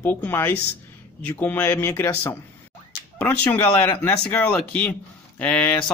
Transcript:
Pouco mais de como é a minha criação. Prontinho, galera. Nessa gaiola aqui, só